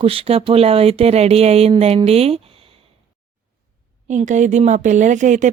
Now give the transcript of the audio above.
కుష్కా పులావ్ అయితే రెడీ అయిందండి. ఇంకా ఇది మా పిల్లలకైతే